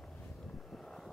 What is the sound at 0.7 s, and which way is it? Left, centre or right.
Vehicle, centre.